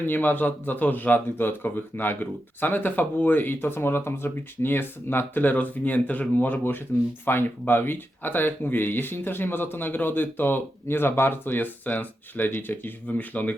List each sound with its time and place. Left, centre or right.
0.0 s speech: left